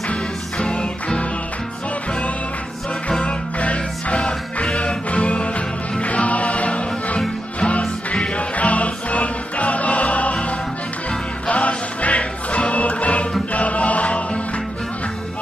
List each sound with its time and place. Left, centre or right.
0.1 s music: left
3.1 s music: left